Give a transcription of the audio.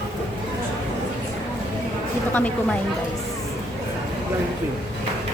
Dito kami kumain, guys.